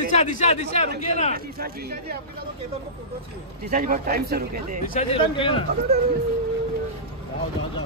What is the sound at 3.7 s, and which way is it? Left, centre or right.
Speech, right.